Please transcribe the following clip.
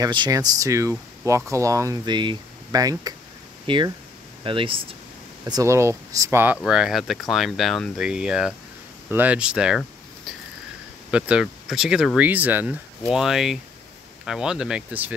Have a chance to walk along the bank here. At least it's a little spot where I had to climb down the ledge there. But the particular reason why I wanted to make this